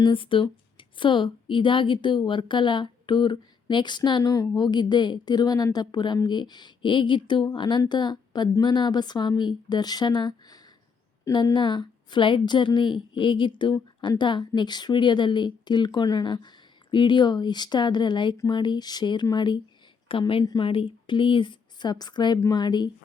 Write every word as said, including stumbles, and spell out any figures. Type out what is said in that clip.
ಅನ್ನಿಸ್ತು. ಸೊ ಇದಾಗಿತ್ತು Varkala tour. Next ನಾನು ಹೋಗಿದ್ದೆ ತಿರುವನಂತಪುರಂಗೆ. ಹೇಗಿತ್ತು ಅನಂತ ಪದ್ಮನಾಭ ಸ್ವಾಮಿ ದರ್ಶನ, ನನ್ನ ಫ್ಲೈಟ್ ಜರ್ನಿ ಹೇಗಿತ್ತು ಅಂತ ನೆಕ್ಸ್ಟ್ ವಿಡಿಯೋದಲ್ಲಿ ತಿಳ್ಕೊಳ್ಳೋಣ. ವಿಡಿಯೋ ಇಷ್ಟ ಆದರೆ ಲೈಕ್ ಮಾಡಿ, ಶೇರ್ ಮಾಡಿ, ಕಮೆಂಟ್ ಮಾಡಿ, ಪ್ಲೀಸ್ ಸಬ್ಸ್ಕ್ರೈಬ್ ಮಾಡಿ.